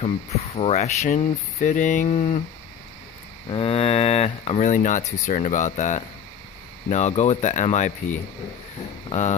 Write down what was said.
Compression fitting? I'm really not too certain about that. No, I'll go with the MIP.